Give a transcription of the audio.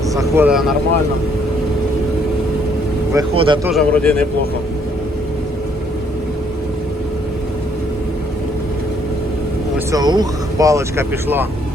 Заходить нормально. Виходить теж вроде неплохо. Ось, ух, балочка пішла.